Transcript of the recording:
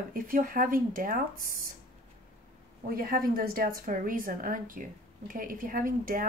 If you're having doubts, well, you're having those doubts for a reason, aren't you? Okay, if you're having doubts,